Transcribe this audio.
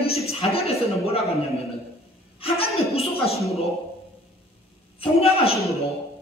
24절에서는 뭐라고 하냐면은 하나님의 구속하심으로 속량하심으로.